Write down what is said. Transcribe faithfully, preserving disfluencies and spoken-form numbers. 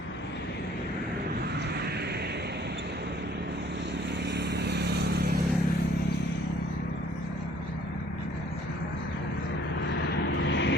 (no speech)